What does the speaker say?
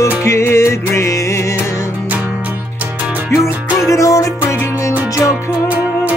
Crooked grin. You're a crooked, horny, freaky little joker.